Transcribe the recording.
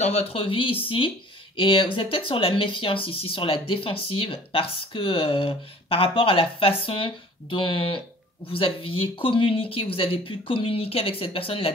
Dans votre vie ici, et vous êtes peut-être sur la méfiance ici, sur la défensive, parce que par rapport à la façon dont vous aviez communiqué, vous avez pu communiquer avec cette personne la